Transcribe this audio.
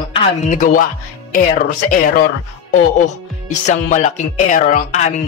Ang aming nagawa, error sa error. Oo, isang malaking error ang aming